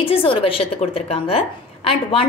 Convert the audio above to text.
Wages ஒரு வருஷத்துக்கு கொடுத்துருக்காங்க. அண்ட் 1.